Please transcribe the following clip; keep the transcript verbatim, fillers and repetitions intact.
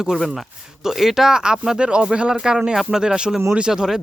করবেন না। তো এটা আপনাদের অবহেলার কারণে আপনাদের আসলে মরিচা ধরে।